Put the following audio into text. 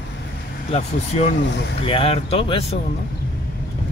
La fusión nuclear, todo eso, ¿no?